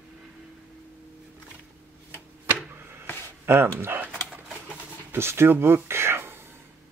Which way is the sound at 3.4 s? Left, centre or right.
Right.